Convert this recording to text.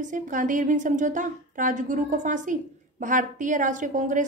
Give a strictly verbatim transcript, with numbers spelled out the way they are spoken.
से गांधी इरविन समझौता, राजगुरु को फांसी, भारतीय राष्ट्रीय कांग्रेस।